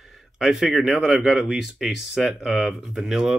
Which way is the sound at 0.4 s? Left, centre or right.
Centre.